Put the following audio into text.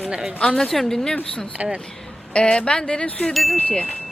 Anlatıyorum, dinliyor musunuz? Evet. Ben Derin Su'ya dedim ki.